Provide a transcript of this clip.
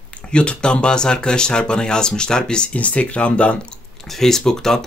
YouTube'dan bazı arkadaşlar bana yazmışlar. Biz Instagram'dan, Facebook'tan.